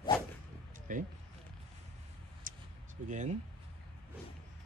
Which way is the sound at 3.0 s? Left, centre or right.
Right.